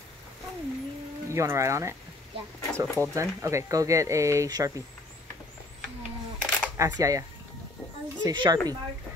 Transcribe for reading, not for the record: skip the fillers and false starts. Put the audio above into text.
You want to write on it? Yeah. So it folds in? Okay, go get a Sharpie. Ask Yaya. Say Sharpie.